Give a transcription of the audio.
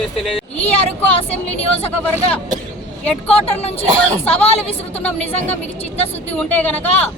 ఈ అరకు అసెంబ్లీ నియోజకవర్గ head quarter నుంచి సవాలు విసురుతున్నాం. నిజంగా మీకు చిత్తశుద్ధి ఉంటే గనక.